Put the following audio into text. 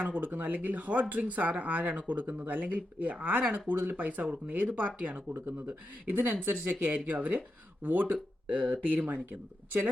കൊടുക്കുന്നത്, അല്ലെങ്കിൽ hot drinks ആരാണ് കൊടുക്കുന്നത്, അല്ലെങ്കിൽ ആരാണ് കൂടുതൽ പൈസ കൊടുക്കുന്നത്, ഏത് പാർട്ടിയാണ് കൊടുക്കുന്നത്, ഇതിനനുസരിച്ചൊക്കെ ആയിരിക്കും അവർ വോട്ട് തീരുമാനിക്കുന്നത്. ചില